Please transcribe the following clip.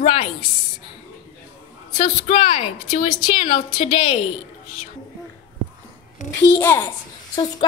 Rice. Subscribe to his channel today. P.S. Subscribe.